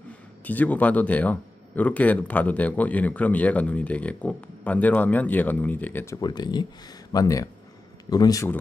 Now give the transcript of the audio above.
뒤집어 봐도 돼요. 이렇게 봐도 되고, 얘는 그러면 얘가 눈이 되겠고, 반대로 하면 얘가 눈이 되겠죠. 볼때기. 맞네요. 이런 식으로.